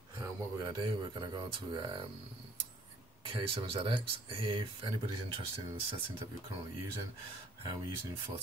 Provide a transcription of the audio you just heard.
And what we're going to do, we're going to go to K7ZX. If anybody's interested in the settings that we're currently using, we're using for